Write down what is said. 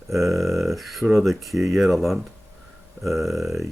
Şuradaki yer alan.